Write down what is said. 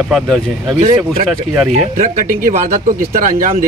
अपराध दर्ज है। अभी इससे पूछताछ की जा रही है। ट्रक कटिंग की वारदात को किस तरह अंजाम दे?